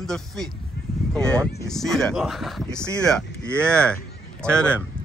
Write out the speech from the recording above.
The fit. Yeah, you see that? You see that? Yeah. Tell them.